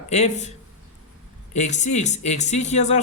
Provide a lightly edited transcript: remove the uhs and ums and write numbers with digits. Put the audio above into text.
F eksi x eksi 2 yazar.